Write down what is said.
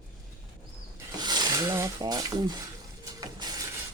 เดี๋ยวรอแป๊บนึง